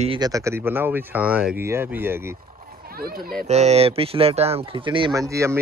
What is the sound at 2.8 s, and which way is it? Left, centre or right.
Speech, right.